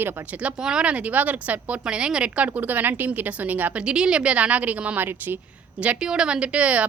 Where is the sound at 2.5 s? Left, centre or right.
Right.